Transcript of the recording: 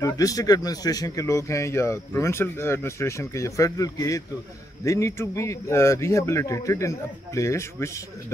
जो district administration के लोग हैं या प्रोविंशियल एडमिनिस्ट्रेशन के या फेडरल के, तो they need to be rehabilitated in a place which